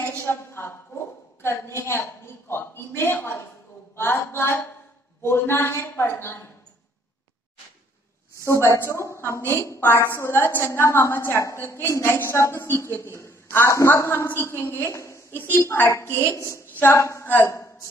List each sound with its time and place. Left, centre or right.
0.2 s a woman's voice: left
8.5 s a woman's voice: left
15.3 s a woman's voice: left